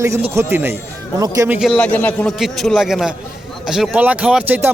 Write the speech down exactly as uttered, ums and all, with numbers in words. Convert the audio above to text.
কিন্তু ক্ষতি নেই, কোনো কেমিক্যাল লাগে না, কোনো কিচ্ছু লাগে না। আসলে কলা খাওয়ার চাইতে।